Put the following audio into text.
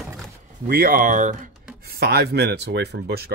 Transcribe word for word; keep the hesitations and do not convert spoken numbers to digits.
We are five minutes away from Busch